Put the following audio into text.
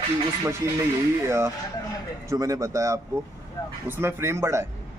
कि उस मशीन में यही जो मैंने बताया आपको, उसमें फ्रेम बड़ा है।